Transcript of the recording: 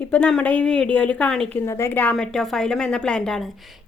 ഇപ്പോൾ നമ്മുടെ ഈ വീഡിയോയിൽ കാണിക്കുന്നത് ഗ്രാമറ്റോഫൈലം എന്ന പ്ലാന്റാണ്.